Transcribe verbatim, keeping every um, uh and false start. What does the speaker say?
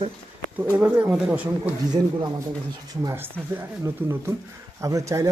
তো এভাবে আমাদের অসংখ্য ডিজাইনগুলো আমাদের কাছে সবসময় আসতেছে নতুন নতুন। আপনারা চাইলে।